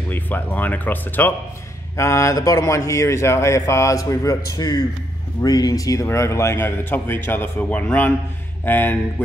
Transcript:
Flat line across the top. The bottom one here is our AFRs. We've got two readings here that we're overlaying over the top of each other for one run, and